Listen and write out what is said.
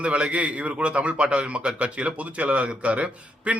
விலகி இவர் கூட தமிழ் பாட்டாளி மக்கள் கட்சியில பொதுச் செயலராக இருக்காரு. பின்.